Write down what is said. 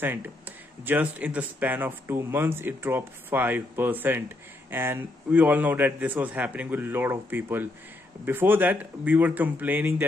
Just in the span of 2 months, it dropped 5%. And we all know that this was happening with a lot of people. Before that, we were complaining that